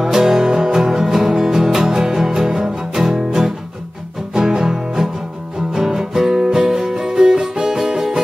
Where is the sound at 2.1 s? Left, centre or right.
Centre.